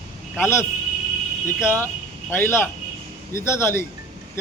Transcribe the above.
कालच एका बाईला इजा झाली.